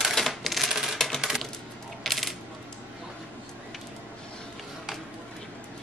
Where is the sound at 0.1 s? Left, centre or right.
Centre.